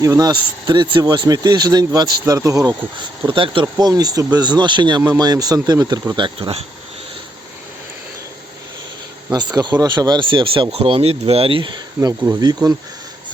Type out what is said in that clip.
І в нас 38-й тиждень 24-го року. Протектор повністю без зношення, ми маємо сантиметр протектора. У нас така хороша версія, вся в хромі, двері навкруг вікон.